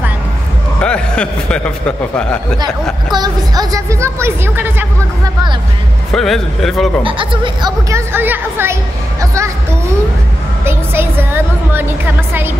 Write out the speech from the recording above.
Ah, foi aprovado. Quando eu já fiz uma poesia, o cara já falou que foi aprovado. Foi mesmo? Ele falou como? Porque eu falei, eu sou Arthur, tenho 6 anos, moro em Camaçari.